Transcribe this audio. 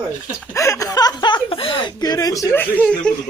Короче. Женщины буду.